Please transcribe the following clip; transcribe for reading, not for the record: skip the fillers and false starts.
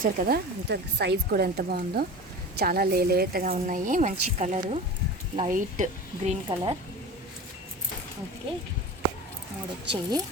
చూసారు కదా, ఎంత సైజ్ కూడా ఎంత బాగుందో, చాలా లేలేతగా ఉన్నాయి. మంచి colour, light green colour. Okay, మూడు వచ్చాయి.